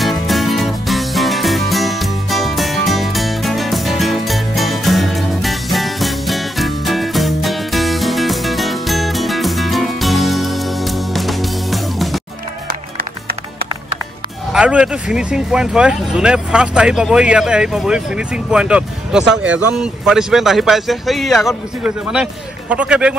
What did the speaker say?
আৰু এইটো finishing point হয়, যোনে ফাৰ্ষ্ট আহি পাবহি ইয়াতে আহি পাবহি ফিনিচিং পইণ্টত। তো চাওক, এজন পাৰ্টিচিপেণ্ট আহি পাইছে, সেই আগত গুচি গৈছে, মানে ফটককৈ বেগ।